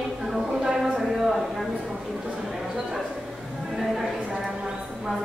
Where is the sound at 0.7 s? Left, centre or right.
Centre.